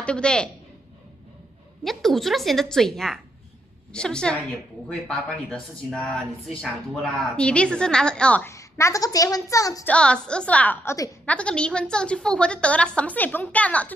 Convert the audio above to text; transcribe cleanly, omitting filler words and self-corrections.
对不对？你要堵住那些人的嘴呀，是不是？人家也不会八卦你的事情的，你自己想多啦。你的意思是拿这个结婚证哦，是吧？哦对，拿这个离婚证去复婚就得了，什么事也不用干了，就。